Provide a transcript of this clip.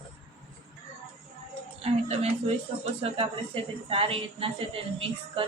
અહીં તમે જોઈ શકો છો કે આપણે છે તે સારી રીતના છે તેને મિક્સ કરી.